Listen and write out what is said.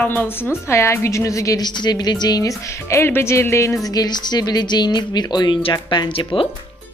Almalısınız. Hayal gücünüzü geliştirebileceğiniz, el becerilerinizi geliştirebileceğiniz bir oyuncak bence bu.